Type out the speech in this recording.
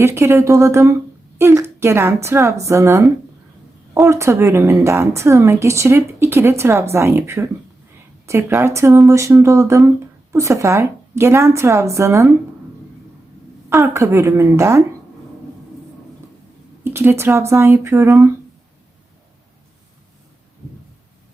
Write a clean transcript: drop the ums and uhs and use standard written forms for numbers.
Bir kere doladım. İlk gelen trabzanın orta bölümünden tığımı geçirip ikili trabzan yapıyorum. Tekrar tığımın başını doladım. Bu sefer gelen trabzanın arka bölümünden ikili trabzan yapıyorum.